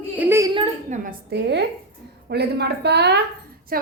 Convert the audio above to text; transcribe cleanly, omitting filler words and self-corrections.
ಇಲ್ಲಿ ಇಲ್ಲಿ ನೋಡು. ನಮಸ್ತೆ, ಒಳ್ಳೇದು ಮಾಡಪ್ಪ.